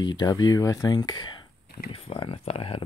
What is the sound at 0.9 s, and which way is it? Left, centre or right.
Speech, left.